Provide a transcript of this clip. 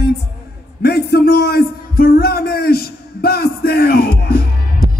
Make some noise for Ramesh Basdeo.